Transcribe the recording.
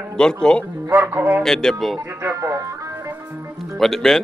Gorko o. Gorko o. E debbo o. E debbo o. Wadde ɓeen.